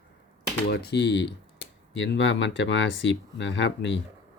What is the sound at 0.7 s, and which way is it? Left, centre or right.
Speech, left.